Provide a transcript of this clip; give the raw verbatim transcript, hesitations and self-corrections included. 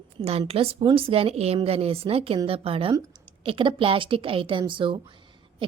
దాంట్లో స్పూన్స్ కానీ ఏం కానీ వేసినా కింద పడం. ఇక్కడ ప్లాస్టిక్ ఐటమ్స్.